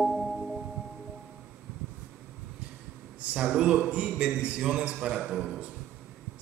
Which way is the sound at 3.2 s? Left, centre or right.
Right.